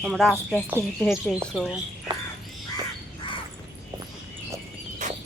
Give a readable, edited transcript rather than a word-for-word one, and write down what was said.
তোমরা আস্তে আস্তে হেঁটে হেঁটে এসো।